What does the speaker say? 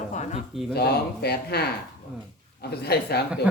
พ่อเนาะ ตีมัน 285 เออ เอาใส่สามตัว